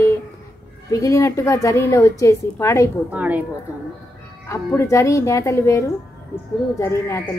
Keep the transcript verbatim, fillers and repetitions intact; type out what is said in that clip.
పిగిలినట్టుగా జరీలో వచ్చేసి పాడైపోతుంది. పాడైపోతుంది. అప్పుడు జరీ నేతలు వేరు, ఇప్పుడు జరీ నేతలు.